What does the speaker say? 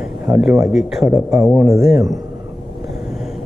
How'd you like to get cut up by one of them?